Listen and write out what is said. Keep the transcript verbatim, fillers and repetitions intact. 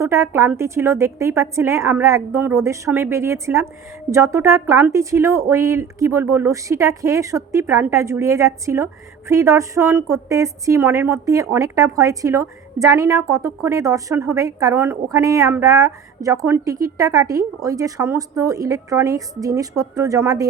যতটা ক্লান্তি ছিল দেখতেই পাচ্ছিলে, আমরা একদম রোদের সময় বেরিয়েছিলাম, যতটা ক্লান্তি ছিল ওই কি বলবো লস্যিটা খেয়ে সত্যি প্রাণটা জুড়িয়ে যাচ্ছিল। ফ্রি দর্শন করতে এসছি, মনের মধ্যে অনেকটা ভয় ছিল, জানি না কতক্ষণে দর্শন হবে, কারণ ওখানে আমরা যখন টিকিটটা কাটি ওই যে সমস্ত ইলেকট্রনিক্স জিনিসপত্র জমা দিয়ে।